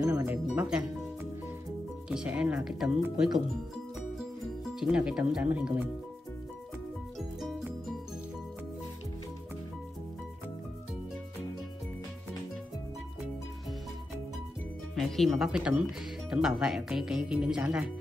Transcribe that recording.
Mà để mình bóc ra thì sẽ là cái tấm cuối cùng, chính là cái tấm dán màn hình của mình. Đấy, khi mà bóc cái tấm bảo vệ cái miếng dán ra.